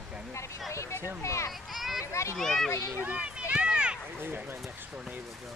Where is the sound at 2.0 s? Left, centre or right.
Left.